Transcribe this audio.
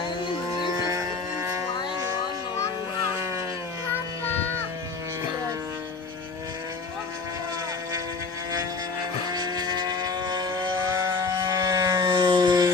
Flying lawnmowers. Yes.